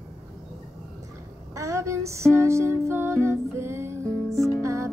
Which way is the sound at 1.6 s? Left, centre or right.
Right.